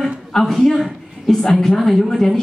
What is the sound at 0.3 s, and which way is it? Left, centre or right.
A man's voice, centre.